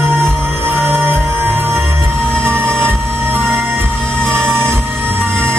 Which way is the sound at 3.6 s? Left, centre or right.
Right.